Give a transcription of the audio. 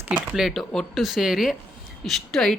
Skid plate ಒಟ್ಟು ಸೇರಿ ಇಷ್ಟು.